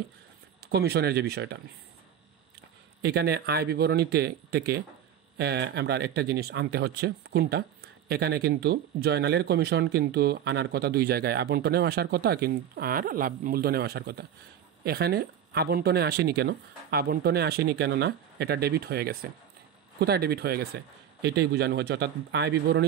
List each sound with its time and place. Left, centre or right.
0.7 s a man's voice: right
3.0 s a man's voice: right